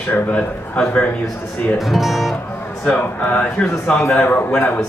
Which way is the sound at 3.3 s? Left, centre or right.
Centre.